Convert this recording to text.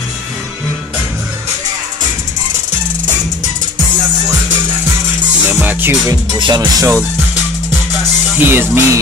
Now my Cuban, which I don't show, he is mean.